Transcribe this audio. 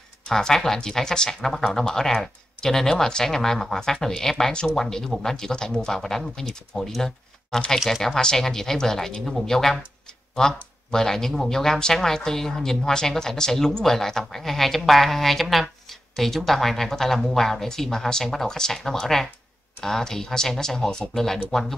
Hòa Phát là anh chị thấy khách sạn nó bắt đầu nó mở ra rồi, cho nên nếu mà sáng ngày mai mà Hòa Phát nó bị ép bán xuống quanh những cái vùng đó, anh chị có thể mua vào và đánh một cái nhịp phục hồi đi lên. Hay kể cả Hoa Sen anh chị thấy về lại những cái vùng giao găm, đúng không? Về lại những cái vùng giao găm, sáng mai tôi nhìn Hoa Sen có thể nó sẽ lún về lại tầm khoảng 22.3, 22.5 thì chúng ta hoàn toàn có thể là mua vào để khi mà Hoa Sen bắt đầu khách sạn nó mở ra thì Hoa Sen nó sẽ hồi phục lên lại được quanh cái.